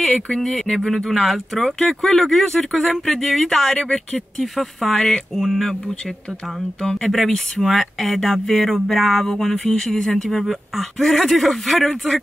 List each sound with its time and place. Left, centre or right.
0.4 s speech: centre
3.7 s speech: left
4.4 s speech: centre
5.4 s speech: centre